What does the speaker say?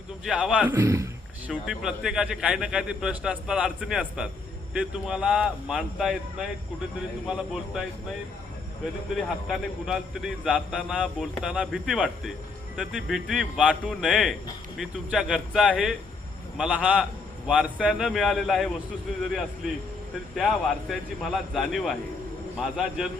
तुमची आवाज शेवटी प्रत्येकाचे काही ना काही प्रश्न असतात, अडचणी असतात, ते तुम्हाला मांडता येत नाहीत, कुठेतरी तुम्हाला बोलता येत नाही, कधीतरी हक्काने कुणाला तरी जाताना बोलताना भीती वाटते, तर ती भीती वाटू नये. मी तुमच्या घरचा आहे, मला हा वारसानं मिळालेला आहे. वस्तुस्थिती जरी असली तरी त्या वारसाची मला जाणीव आहे. माझा जन्म.